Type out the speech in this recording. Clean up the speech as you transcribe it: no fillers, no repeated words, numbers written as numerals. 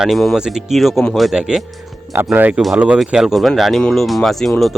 রানী মৌমাছিটি কীরকম হয়ে থাকে আপনারা একটু ভালোভাবে খেয়াল করবেন। রানী মাছি মূলত।